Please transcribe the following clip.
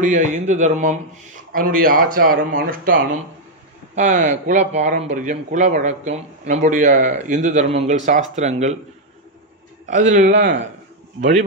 இந்து தர்மம், அதனுடைய ஆச்சாரம், அனுஷ்டானம், குல பாரம்பரியம், குல வழக்கம், நம்முடைய இந்து தர்மங்கள், சாஸ்திரங்கள், அதிலெல்லாம் வழி.